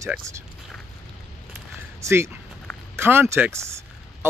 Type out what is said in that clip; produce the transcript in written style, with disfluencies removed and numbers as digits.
Context. See, context.